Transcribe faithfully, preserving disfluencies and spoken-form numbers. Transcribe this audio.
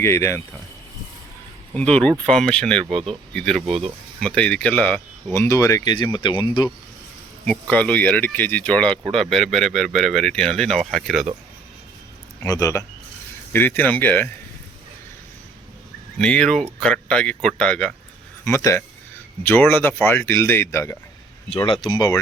ಇದೆ ಅಂತ ಒಂದು ರೂಟ್ ಫಾರ್ಮೇಷನ್ ಇರ್ಬೋದು, ಇದಿರ್ಬೋದು. ಮತ್ತು ಇದಕ್ಕೆಲ್ಲ ಒಂದೂವರೆ ಕೆ ಜಿ ಮತ್ತು ಒಂದು ಮುಕ್ಕಾಲು, ಎರಡು ಕೆ ಜಿ ಜೋಳ ಕೂಡ ಬೇರೆ ಬೇರೆ ಬೇರೆ ಬೇರೆ ವೆರೈಟಿನಲ್ಲಿ ನಾವು ಹಾಕಿರೋದು, ಹೌದಲ್ಲ? ಈ ರೀತಿ ನಮಗೆ ನೀರು ಕರೆಕ್ಟಾಗಿ ಕೊಟ್ಟಾಗ ಮತ್ತು ಜೋಳದ ಫಾಲ್ಟ್ ಇಲ್ಲದೇ ಇದ್ದಾಗ ಜೋಳ ತುಂಬ ಒಳ್ಳೆ.